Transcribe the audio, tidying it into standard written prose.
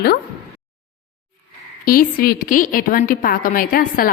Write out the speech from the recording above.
ఈ స్వీట్కి ఎటువంటి పాకం అయితే అస్సలు